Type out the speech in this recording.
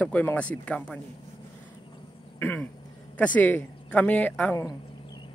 Ko yung mga seed company. Kasi kami ang